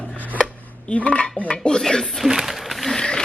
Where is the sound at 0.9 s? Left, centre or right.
Left.